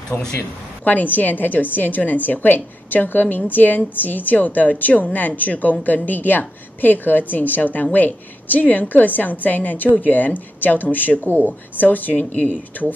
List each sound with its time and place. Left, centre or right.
0.1 s a woman's voice: left